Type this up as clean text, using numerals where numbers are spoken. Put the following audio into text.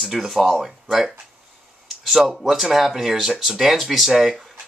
To do the following, right? So what's going to happen here is, so Dansby say,